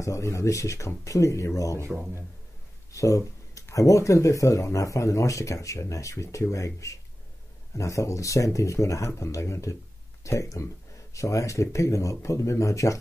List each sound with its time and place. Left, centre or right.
0.0 s speech: left
1.8 s speech: right
2.9 s speech: left